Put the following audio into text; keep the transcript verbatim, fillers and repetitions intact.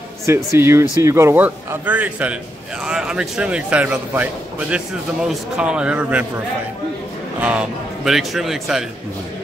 See, see you see you go to work. I'm very excited. I, I'm extremely excited about the fight, but this is the most calm I've ever been for a fight. Um, but extremely excited. Mm-hmm.